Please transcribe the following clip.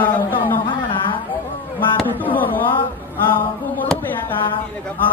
Tau noog hab no na, mas tus tub hluas nuav kuj muaj lub npe has tas.